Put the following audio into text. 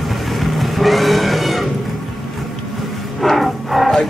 I